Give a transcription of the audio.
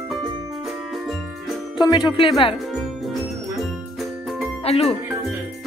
टमेट' फ्लेभार आलु।